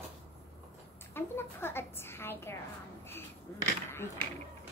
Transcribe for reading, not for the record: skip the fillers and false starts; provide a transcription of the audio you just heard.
I'm gonna put a tiger on mine.